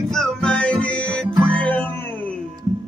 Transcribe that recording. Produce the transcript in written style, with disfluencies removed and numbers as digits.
The mighty Queen.